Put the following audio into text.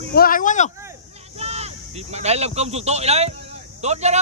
Ôi hay quá nhở. Đấy lập công chuộc tội đấy. Tốt nhất.